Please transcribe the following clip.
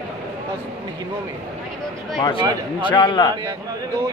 बस महीनों में। माशाअल्लाह, इंशाअल्लाह। दो।